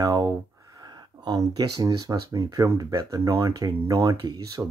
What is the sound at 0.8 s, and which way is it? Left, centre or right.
Speech, right.